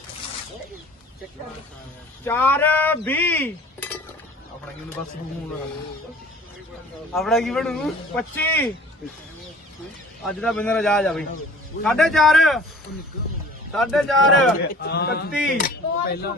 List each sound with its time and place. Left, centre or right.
2.2 s cutlery: centre
7.1 s speech: centre
10.2 s speech: centre
13.7 s speech: centre
14.8 s speech: left